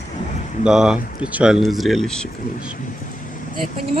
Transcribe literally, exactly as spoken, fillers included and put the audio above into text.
Да, печальное зрелище, конечно. Ти розумієш?